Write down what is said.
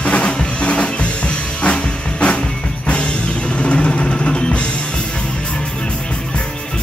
(no speech)